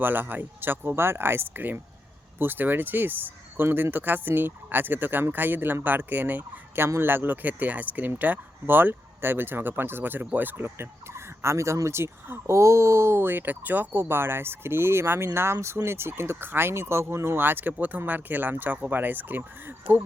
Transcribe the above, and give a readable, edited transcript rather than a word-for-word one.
বলা হয় chocobar ice cream. বুঝতে পেরেছিস? কোনোদিন তো খাসনি, আজকে তোকে আমি খাইয়ে দিলাম পার্কে এনে। কেমন লাগলো খেতে আইসক্রিমটা বল? তাই বলছে আমাকে 50 বছরের বয়স্ক লোকটা। আমি তখন বলছি, ও এটা chocobar ice cream, আমি নাম শুনেছি কিন্তু খাইনি কখনো, আজকে প্রথমবার খেলাম chocobar ice cream, খুব।